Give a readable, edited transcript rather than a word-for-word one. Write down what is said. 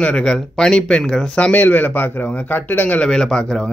பணிப்பெண்கள், சமையல் வேலை பார்க்குறவங்க, கட்டிடங்களில் வேலை பார்க்குறவங்க.